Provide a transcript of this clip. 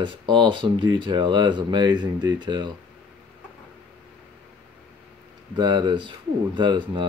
That's awesome detail. That is amazing detail. That is, ooh, that is nice.